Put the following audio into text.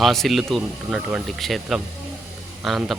భాసిల్లుతూ ఉంటున్నటువంటి క్షేత్రం అనంత.